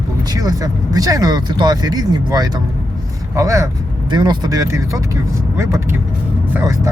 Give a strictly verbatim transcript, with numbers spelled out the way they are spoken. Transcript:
Вийшло. Звичайно, ситуації різні бувають там, але в дев'яносто дев'ять відсотків випадків це ось так.